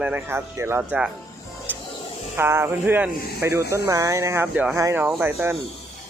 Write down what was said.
แล้วนะครับ เดี๋ยวเราจะ พาเพื่อนๆไปดูต้นไม้นะครับ เดี๋ยวให้น้องไตเติ้ล